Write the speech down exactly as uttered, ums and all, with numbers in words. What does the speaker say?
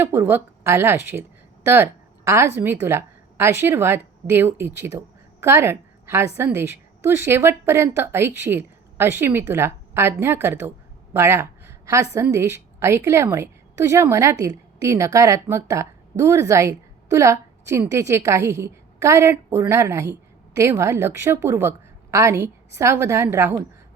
पूर्वक आला असेल तर आज मी तुला आशीर्वाद देऊ इच्छितो, कारण हा संदेश तू शेवटपर्यंत ऐकशील अशी मी तुला आज्ञा करतो. बाळा, हा संदेश ऐकल्यामुळे तुझ्या मनातील ती नकारात्मकता दूर जाईल. तुला चिंतेचे काहीही कारण उरणार नाही. तेव्हा लक्षपूर्वक आणि सावधान राहून.